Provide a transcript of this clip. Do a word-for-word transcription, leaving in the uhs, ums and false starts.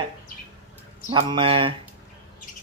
Năm.